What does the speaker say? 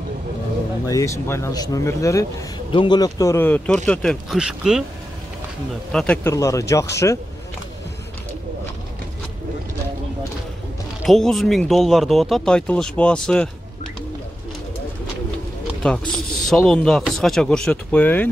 Мына ээсинин байланыш номерлери. Дөңгөлөктөрү төртөө тең кышкы, ушундай протекторлору жакшы. 9000 доллар деп атат айтылыш баасы. Так, салонда кыскача көрсөтүп коеюн.